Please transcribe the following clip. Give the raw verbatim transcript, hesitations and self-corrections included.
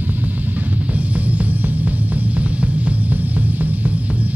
(no speech)